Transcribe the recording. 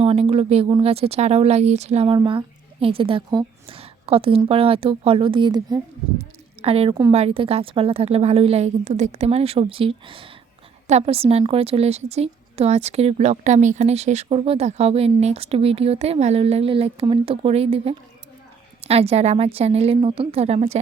অনেকগুলো বেগুন গাছের চারাও লাগিয়েছিল আমার মা। এই যে দেখো, কতদিন পরে হয়তো ফলও দিয়ে দেবে। আর এরকম বাড়িতে গাছপালা থাকলে ভালোই লাগে কিন্তু দেখতে, মানে সবজির। তারপর স্নান করে চলে এসেছি। তো আজকের ব্লগটা আমি এখানে শেষ করব। দেখা হবে নেক্সট ভিডিওতে। ভালো লাগলে লাইক কমেন্ট তো করেই দিবে। আর যারা আমার চ্যানেলে নতুন তারা আমার